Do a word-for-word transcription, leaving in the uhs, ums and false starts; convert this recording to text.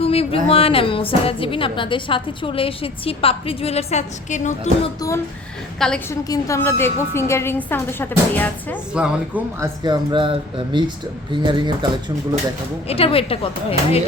Everyone, আমি মুসাররাত জাবিন আপনাদের সাথে চলে এসেছি পাপড়ি জুয়েলার্স। আজকে নতুন নতুন কালেকশন কিন্তু আমরা দেখবো। ফিঙ্গার রিংস আমাদের সাথে ভাইয়া আছে। আসসালামু আলাইকুম। আজকে আমরা মিক্সড ফিঙ্গারিং এর কালেকশনগুলো দেখাবো। এটার ওয়েটটা কত ভাইয়া? আমি।